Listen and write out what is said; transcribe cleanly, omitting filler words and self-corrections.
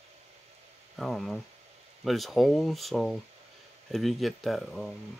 I don't know. There's holes, so if you get that